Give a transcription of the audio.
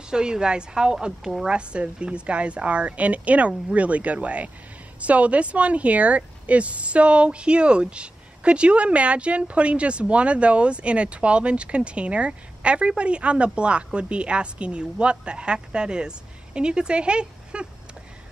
Show you guys how aggressive these guys are, and in a really good way. So this one here is so huge. Could you imagine putting just one of those in a 12-inch container? Everybody on the block would be asking you what the heck that is. And you could say, hey,